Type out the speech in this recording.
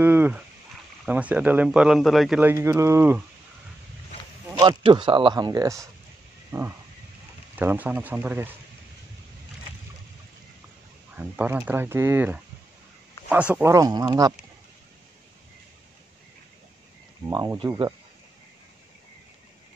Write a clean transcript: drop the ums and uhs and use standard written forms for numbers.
Nah, masih ada lemparan terakhir lagi guru. Waduh, salah guys. Oh, dalam sana sambar guys. Lemparan terakhir. Masuk lorong, mantap. Mau juga.